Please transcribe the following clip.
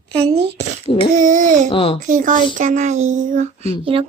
아니, 그러면? 그거 있잖아, 이거. 이렇게.